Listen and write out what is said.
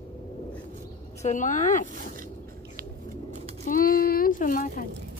สวยมาก สวยมากค่ะ